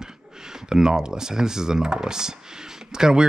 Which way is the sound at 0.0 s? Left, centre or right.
Right.